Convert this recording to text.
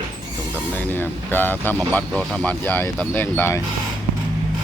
ตรงตำแหน่งนี้ครับก็ถ้ามามัดเราสามารถย้ายตำแหน่งได้